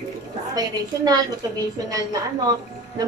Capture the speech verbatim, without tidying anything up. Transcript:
Inspirational, motivational na ano, na.